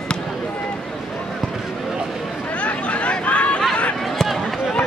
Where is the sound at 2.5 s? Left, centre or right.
Left.